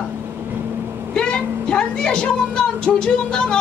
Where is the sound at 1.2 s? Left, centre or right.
Centre.